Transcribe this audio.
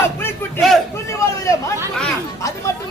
புலிக்குட்டி, துள்ளி வருவதே மான்குட்டி. அது மட்டும்.